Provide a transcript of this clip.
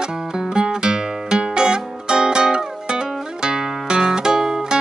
(no speech)